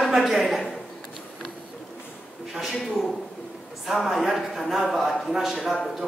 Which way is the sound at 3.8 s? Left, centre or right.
Centre.